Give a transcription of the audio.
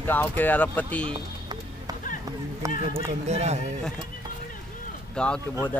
गांव के अरबपति। जिनके नीचे बहुत अंधेरा है। गांव के बहुत।